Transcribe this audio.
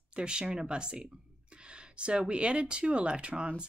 They're sharing a bus seat. So we added 2 electrons.